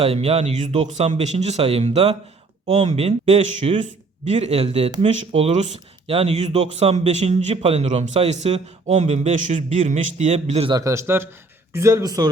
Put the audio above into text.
Sayım yani 195. sayımda 10.501 elde etmiş oluruz. Yani 195. Palindrom sayısı 10.501'miş diyebiliriz arkadaşlar. Güzel bir soru.